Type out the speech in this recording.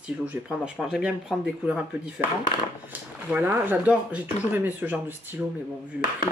Stylo, je vais prendre, j'aime bien me prendre des couleurs un peu différentes. Voilà, j'adore, j'ai toujours aimé ce genre de stylo, mais bon, vu le prix,